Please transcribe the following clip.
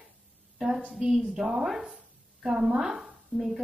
Touch these dots, come up, make a